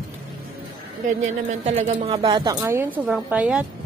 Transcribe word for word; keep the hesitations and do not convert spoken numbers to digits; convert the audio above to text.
Ganyan naman talaga mga bata ngayon, sobrang payat.